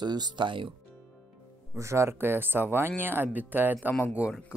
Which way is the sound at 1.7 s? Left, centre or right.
Right.